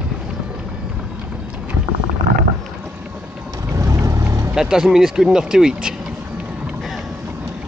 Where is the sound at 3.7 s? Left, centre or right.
Right.